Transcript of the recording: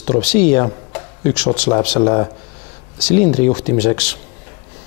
Tuleb siia, üks ots läheb selle silindri juhtimiseks.